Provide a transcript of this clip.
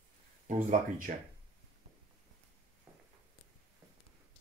Plus dva klíče.